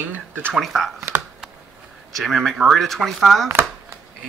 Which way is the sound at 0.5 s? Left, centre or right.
Centre.